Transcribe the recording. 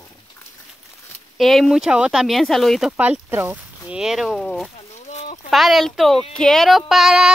Y mucha voz también, saluditos para el troquero. Para el troquero, para